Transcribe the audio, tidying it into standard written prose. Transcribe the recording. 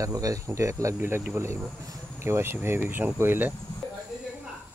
লাখ লগাইছে, কিন্তু 1 লাখ 2 লাখ দিব লাগিব KYC verification কৰিলে।